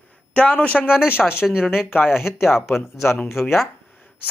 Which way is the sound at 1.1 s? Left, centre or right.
Left.